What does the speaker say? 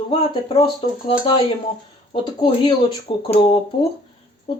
Просто вкладаємо отаку гілочку кропу.